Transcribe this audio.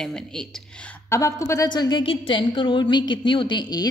7 8। अब आपको पता चल गया कि 10 करोड़ में कितने होते हैं?